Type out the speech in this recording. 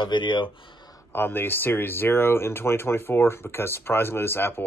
Video on the Series 0 in 2024 because surprisingly this Apple